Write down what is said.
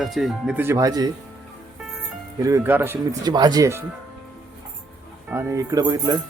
अशी मेथीची भाजी, हिरवीगार अशी मेथीची भाजी अशी. आणि इकडे बघितलं.